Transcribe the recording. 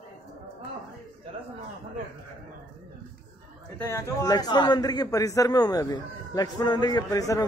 लक्ष्मण मंदिर के परिसर में हूँ मैं अभी, लक्ष्मण मंदिर के परिसर में।